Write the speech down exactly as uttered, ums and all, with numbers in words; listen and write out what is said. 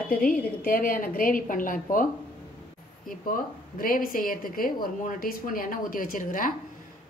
அடுத்தது இதுக்கு தேவையான கிரேவி பண்ணலாம். இப்போது இப்போது கிரேவி செய்யறதுக்கு ஒரு மூணு டீஸ்பூன் எண்ணெய் ஊற்றி வச்சுருக்கிறேன்.